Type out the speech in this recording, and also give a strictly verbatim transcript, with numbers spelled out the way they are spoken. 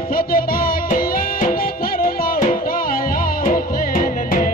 सजदा किया तो सर न उठाया हुसैन ने।